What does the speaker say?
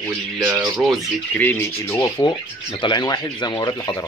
والروز الكريمي اللي هو فوق مطلعين واحد زي ما وريت لحضراتكم.